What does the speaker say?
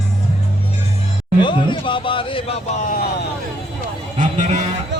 বাবা রে বাবা। আপনারা।